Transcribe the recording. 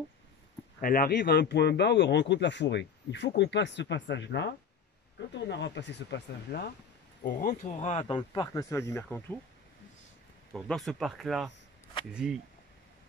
Elle arrive à un point bas où elle rencontre la forêt. Il faut qu'on passe ce passage-là. Quand on aura passé ce passage-là, on rentrera dans le parc national du Mercantour. Donc dans ce parc-là vit